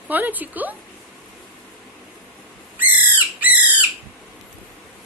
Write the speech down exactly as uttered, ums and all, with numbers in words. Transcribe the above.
कौन है चीकू?